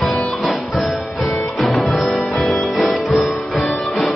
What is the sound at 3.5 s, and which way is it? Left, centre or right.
Music, left.